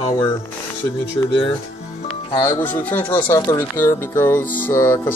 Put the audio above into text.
Power signature there. It was returned to us after repair because